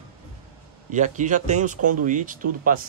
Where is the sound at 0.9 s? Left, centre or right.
Right.